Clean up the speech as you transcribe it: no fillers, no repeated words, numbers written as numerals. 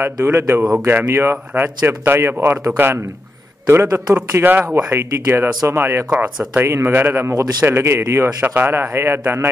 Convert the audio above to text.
Dowladda uu hogaamiyo Rajab Tayyib Erdogan. Dowladda Turkiga waxay dhigeeda Soomaaliya ka codsatay in magaalada Muqdisho laga eriyo shaqaalaha hay-adda.